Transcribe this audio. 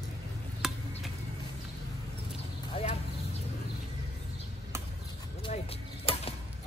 Ở đi anh. Đúng đi.